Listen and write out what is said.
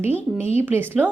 నెయ్యి ప్లేస్లో.